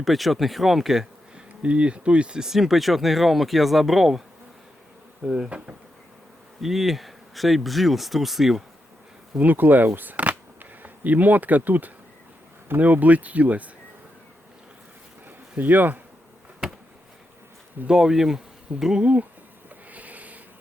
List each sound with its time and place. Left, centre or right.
0.0 s speech: centre
1.6 s speech: right
2.5 s speech: centre
5.2 s speech: centre
6.6 s speech: centre
9.4 s speech: right
15.5 s speech: right
16.6 s insect: centre
17.8 s bee: centre
19.9 s a sound: right